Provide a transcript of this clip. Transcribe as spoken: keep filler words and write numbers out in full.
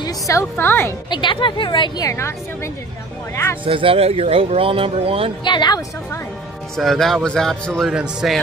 It's just so fun. Like, that's my favorite right here, not Steel Vengeance no more. That's So is that your overall number one? Yeah, that was so fun. So that was absolute insanity.